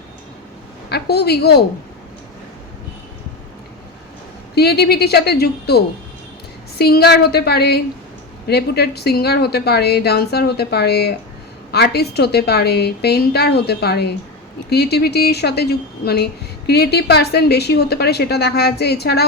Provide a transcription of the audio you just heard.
আর খুব ইগো, ক্রিয়েটিভিটির সাথে যুক্ত। সিঙ্গার হতে পারে, রেপুটেড সিঙ্গার হতে পারে, ডান্সার হতে পারে, আর্টিস্ট হতে পারে, পেন্টার হতে পারে। ক্রিয়েটিভিটির সাথে যুক্ত, মানে ক্রিয়েটিভ পার্সন বেশি হতে পারে, সেটা দেখা যাচ্ছে। এছাড়াও।